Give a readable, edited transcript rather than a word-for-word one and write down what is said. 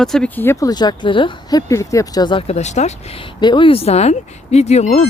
Tabii ki yapılacakları hep birlikte yapacağız arkadaşlar. Ve o yüzden videomu